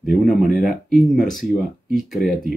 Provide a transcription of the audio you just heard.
de una manera inmersiva y creativa.